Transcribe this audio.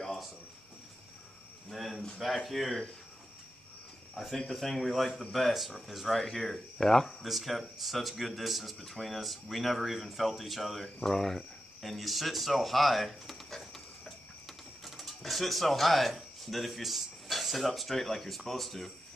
Awesome. And then back here, I think the thing we like the best is right here. Yeah. This kept such good distance between us. We never even felt each other. Right. And you sit so high. You sit so high that if you sit up straight like you're supposed to,